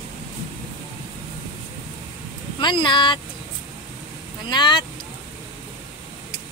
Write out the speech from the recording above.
Mannat. Mannat.